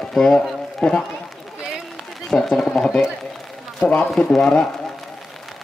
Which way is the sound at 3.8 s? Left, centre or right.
Left.